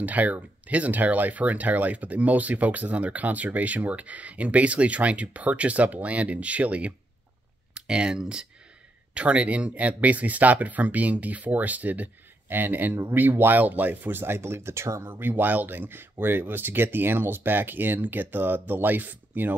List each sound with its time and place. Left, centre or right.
0.0 s speech: right
15.0 s speech: right